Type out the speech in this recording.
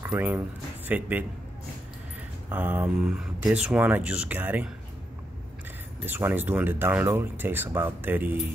Screen Fitbit. This one I just got it. This one is doing the download. It takes about 30.